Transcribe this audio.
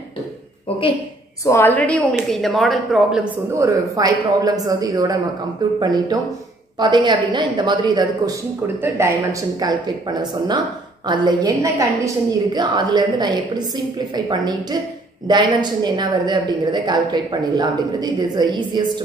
2. Okay, so already உங்களுக்கு இந்த model problems வந்து ஒரு 5 ப்ராப்ளம்ஸ் வந்து இதோட நம்ம கம்ப்ளீட் பண்ணிட்டோம். பார்த்தீங்க அப்படின்னா இந்த மாதிரி ஏதாவது கொஸ்டின் கொடுத்து டைமென்ஷன் கால்குலேட் பண்ண சொன்னால் அதில் என்ன கண்டிஷன் இருக்குது, அதுலேருந்து நான் எப்படி சிம்பிளிஃபை பண்ணிட்டு டைமென்ஷன் என்ன வருது அப்படிங்கிறத கால்குலேட் பண்ணிடலாம் அப்படிங்கிறது இது is easiest.